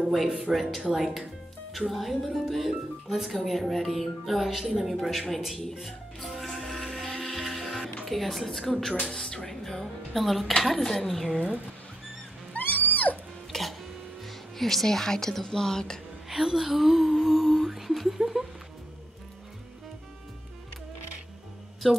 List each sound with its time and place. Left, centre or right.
0.1 s a woman's voice: centre
5.8 s music: centre
8.0 s a woman's voice: centre
9.1 s a woman's voice: centre
12.5 s music: left
13.5 s music: centre
14.2 s speech: centre
16.3 s a woman's voice: centre
21.8 s a woman's voice: centre